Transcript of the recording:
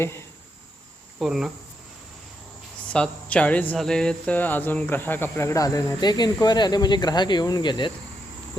पूर्ण 7:40 झाले तर अजून ग्राहक आपल्याकडे आले नाहीत. एक इन्क्वायरी आले, म्हणजे ग्राहक येऊन गेलेत.